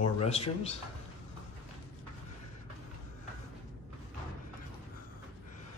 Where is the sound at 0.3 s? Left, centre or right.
Centre.